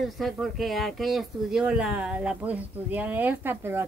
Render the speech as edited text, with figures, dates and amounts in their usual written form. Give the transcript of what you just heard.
Porque aquella estudió, la puso a estudiar esta, pero.